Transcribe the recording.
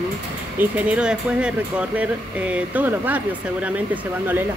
Ingeniero, después de recorrer todos los barrios, seguramente llevándole las